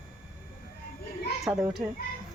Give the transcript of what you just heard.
ছাদে উঠে।